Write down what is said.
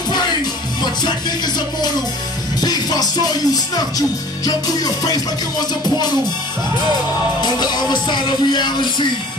Brain, my technique is immortal. Beef, I saw you, snuffed you, jumped through your face like it was a portal. On the other side of reality.